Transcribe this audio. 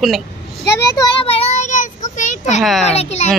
नहीं। जब ये थोड़ा बड़ा होएगा, इसको फिर थोड़ा खिलाएंगे।